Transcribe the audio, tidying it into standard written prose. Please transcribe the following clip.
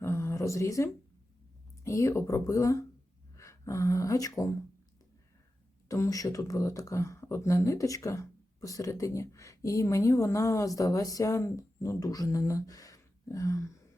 Розрізи і обробила гачком, тому що тут була така одна ниточка посередині, і мені вона здалася, ну, дуже.